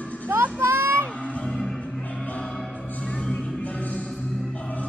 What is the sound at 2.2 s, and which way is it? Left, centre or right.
Music, left.